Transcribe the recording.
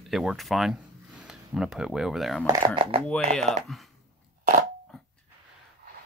It worked fine. I'm gonna put it way over there. I'm gonna turn it way up.